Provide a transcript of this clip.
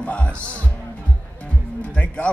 Thank God.